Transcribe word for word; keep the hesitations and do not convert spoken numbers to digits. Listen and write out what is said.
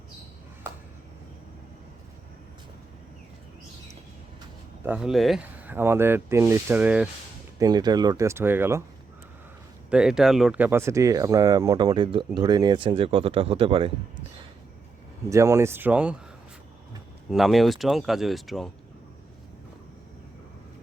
তাহলে আমাদের তিন লিটারের তিন litre load test হয়ে গেল। তো এটা লোড ক্যাপাসিটি আপনারা মোটামুটি ধরে নিয়েছেন যে কতটা হতে পারে। যেমন স্ট্রং, নামেও স্ট্রং, কাজেও স্ট্রং।